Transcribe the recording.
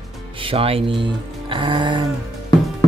Shiny and.